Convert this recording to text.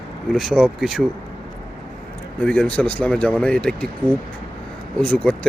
এগুলো সব কিছু নবী করিম সাল্লাল্লাহু আলাইহি ওয়াসাল্লামের জামানায়। এটা একটি কূপ, ওযু করতে।